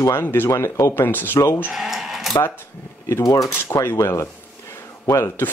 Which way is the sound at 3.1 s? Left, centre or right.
Left.